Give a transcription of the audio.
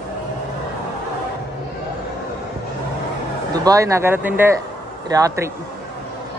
Dubai നഗരത്തിന്റെ രാത്രി.